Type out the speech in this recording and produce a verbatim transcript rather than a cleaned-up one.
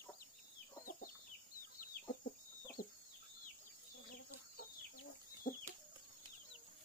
(no speech)